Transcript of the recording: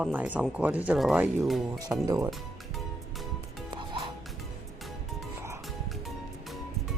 อนไหนสมควรที่จะแบบว่าอยู่สันโดษ